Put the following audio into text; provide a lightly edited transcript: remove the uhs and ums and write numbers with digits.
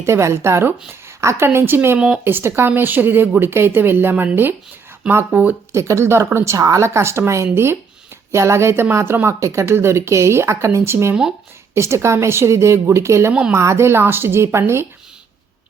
అయితే వెళ్తారు. అక్కడి నుంచి మేము ఇష్టకామేశ్వరి దేవి గుడికి అయితే వెళ్ళామండి. మాకు టికెట్లు దొరకడం చాలా కష్టమైంది. ఎలాగైతే మాత్రం మాకు టికెట్లు దొరికాయి. అక్కడి నుంచి మేము ఇష్టకామేశ్వరి దేవి గుడికి వెళ్ళాము. మాదే లాస్ట్ జీప్ అని.